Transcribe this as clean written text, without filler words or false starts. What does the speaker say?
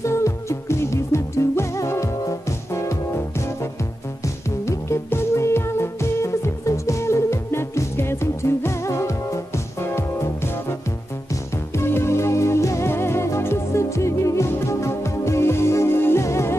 So logically he's not too well. Wicked one reality, the 6-inch nail in a midnight scares him to hell. Electricity.